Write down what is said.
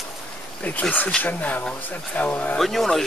Perché se ci andavo saltavo. Ognuno.